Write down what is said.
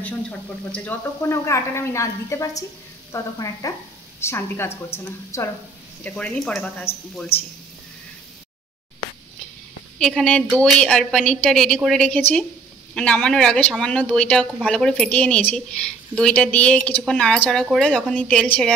ভীষণ ছটফট করছে, যতক্ষণ ওকে আটাটা আমি না দিতে পারছি ততক্ষণ একটা শান্তি কাজ করছে না। চলো এটা করে নিই, পরে কথা বলছি। এখানে দই আর পনিরটা রেডি করে রেখেছি। নামানোর আগে সামান্য দইটা খুব ভালো করে ফেটিয়ে নিয়েছি। দইটা দিয়ে কিছুক্ষণ নাড়াচাড়া করে যখনই তেল ছেড়ে